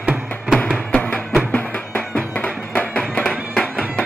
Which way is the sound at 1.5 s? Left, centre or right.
Left.